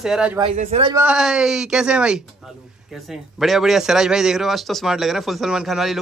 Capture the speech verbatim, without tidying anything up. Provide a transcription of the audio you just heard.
सिराज भाई से। सिराज भाई कैसे हैं भाई? हेलो, कैसे हैं? बढ़िया बढ़िया। सिराज भाई देख रहे हो आज तो स्मार्ट लग रहा है, फुल सलमान खान वाली।